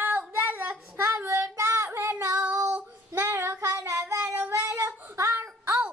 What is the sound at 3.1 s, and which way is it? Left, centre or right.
Child singing, right.